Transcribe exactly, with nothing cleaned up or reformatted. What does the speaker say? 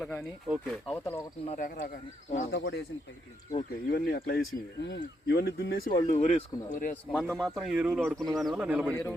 కానీ ఓకే. అవతల ఒకటిన్నర ఎకరా కానీ నాతో కూడా వేసిన పైర్లు. ఓకే, ఇవన్నీ అట్లా వేసినవి. ఇవన్నీ దున్నేసి వాళ్ళు వరేసుకున్నారు. వరేసుకున్నారు. మంద మాత్రం ఎరువులు ఆడుకున్న దాని వల్ల నిలబడి. ఎరువులు.